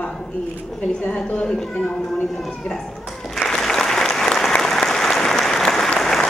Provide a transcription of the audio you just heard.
Y felicidades a todos y que tengan una bonita noche. Gracias.